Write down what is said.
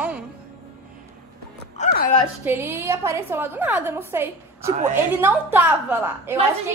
Ah, eu acho que ele apareceu lá do nada, não sei. Tipo, ele não tava lá. Eu acho que